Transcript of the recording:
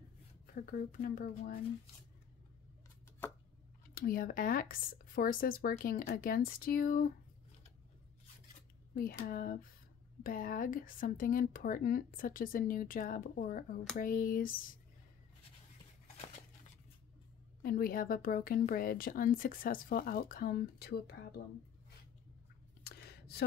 For group number one, we have Axe, forces working against you. We have bag, something important such as a new job or a raise. And we have a broken bridge, unsuccessful outcome to a problem. So